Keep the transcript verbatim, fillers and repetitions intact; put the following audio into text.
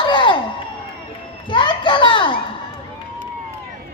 கேட்கல.